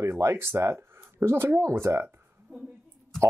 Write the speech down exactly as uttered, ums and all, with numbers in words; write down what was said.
Likes that, there's nothing wrong with that.